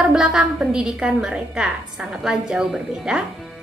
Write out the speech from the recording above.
Belakang pendidikan mereka sangatlah jauh berbeda.